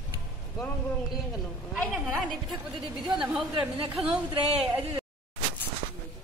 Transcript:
ꯒꯣꯔꯣꯡ ꯒꯣꯔꯣꯡ ꯂꯦꯡꯒꯅꯨ꯫ ꯑꯩꯅ ꯉꯔꯥꯡꯗꯩ ꯄꯤꯊꯛꯄꯗꯨꯗꯤ ꯚꯤꯗꯤꯑꯣ ꯅꯝꯍꯧꯗ꯭ꯔꯕꯅꯤꯅ ꯈꯪꯍꯧꯗ꯭ꯔꯦ ꯑꯗꯨ꯫